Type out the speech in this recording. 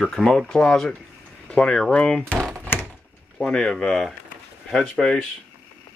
Your commode closet, plenty of room, plenty of headspace.